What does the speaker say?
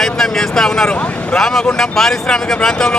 ప్రయత్నం చేస్తూ ఉన్నారు. రామగుండం పారిశ్రామిక ప్రాంతంలో.